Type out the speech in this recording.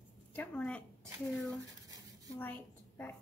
Don't want it too light back.